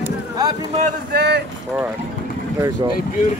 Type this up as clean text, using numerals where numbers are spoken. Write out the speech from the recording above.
Happy Mother's Day. All right. There you go. Hey, beautiful.